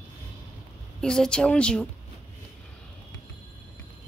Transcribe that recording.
Because I challenge you.